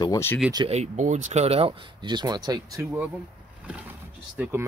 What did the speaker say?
So once you get your 8 boards cut out, you just want to take 2 of them, just stick them